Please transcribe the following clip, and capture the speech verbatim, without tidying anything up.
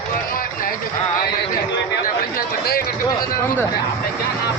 પંદર.